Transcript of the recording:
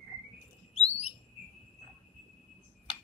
(no speech)